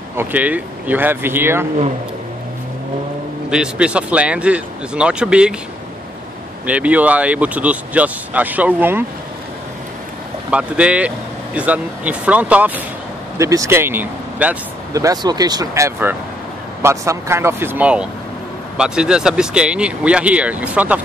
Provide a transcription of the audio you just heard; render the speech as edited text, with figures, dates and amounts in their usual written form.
Okay, you have here this piece of land is not too big. Maybe you are able to do just a showroom, but there is in front of the Biscayne. That's the best location ever, but some kind of small. But it is a Biscayne. We are here in front of